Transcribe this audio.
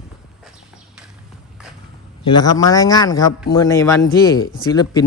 นี่แหละครับ มารายงานครับ เมื่อในวันที่ศิลปิน